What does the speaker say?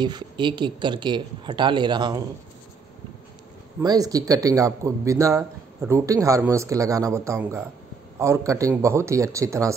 Leaf एक एक करके हटा ले रहा हूँ। मैं इसकी कटिंग आपको बिना रूटिंग हार्मोन्स के लगाना बताऊंगा और कटिंग बहुत ही अच्छी तरह।